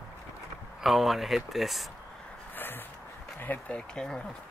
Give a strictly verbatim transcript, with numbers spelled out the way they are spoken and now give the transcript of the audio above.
I don't want to hit this. I hit that camera.